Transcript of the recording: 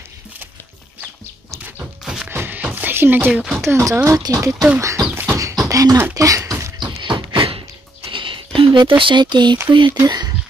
Thế khi nào chơi có tuần gió chỉ tiếp tục tay nọ thế. Về tôi sẽ chỉ cứ thứ.